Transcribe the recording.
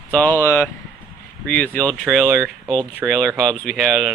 It's all reuse the old trailer hubs we had.